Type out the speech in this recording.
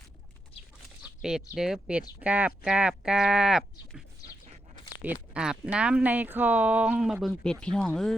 เป็ดเด้อเป็ดกาบกาบกาบ เป็ดอาบน้ำในคลองมาเบิ่งเป็ดพี่น้องเอ้